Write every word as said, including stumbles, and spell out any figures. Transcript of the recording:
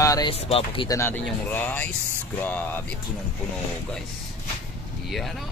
Pares, papakita natin yung rice. Grabe, punong-puno guys. Yan o.